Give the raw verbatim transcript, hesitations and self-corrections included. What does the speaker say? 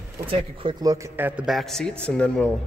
We'll take a quick look at the back seats and then we'll